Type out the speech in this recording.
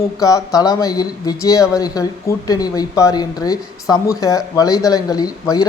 தலைமையில் விஜய் அவர்கள் கூட்டணி வைப்பார் என்று சமூக வலைதளங்களில்.